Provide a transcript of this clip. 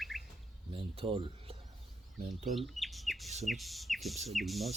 Mentol. Mentol kokusunu kimse bilmez.